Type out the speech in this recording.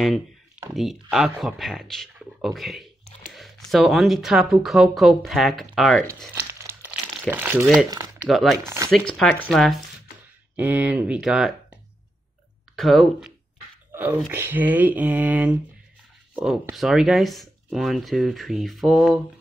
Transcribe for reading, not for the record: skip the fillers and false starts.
And the Aqua Patch. Okay. So on the Tapu Koko pack art, get to it. Got like 6 packs left, and we got code. Okay, and oh, sorry guys. 1, 2, 3, 4.